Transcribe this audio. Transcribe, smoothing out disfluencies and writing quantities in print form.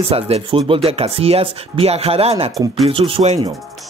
Del fútbol de Acacías viajarán a cumplir su sueño.